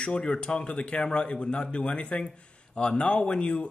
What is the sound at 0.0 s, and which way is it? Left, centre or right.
Speech, left.